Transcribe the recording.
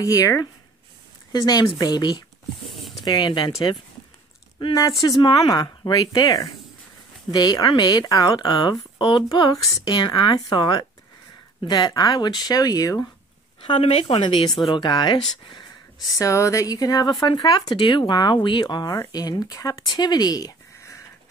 Here. His name's Baby. It's very inventive. And that's his mama right there. They are made out of old books, and I thought that I would show you how to make one of these little guys so that you could have a fun craft to do while we are in captivity.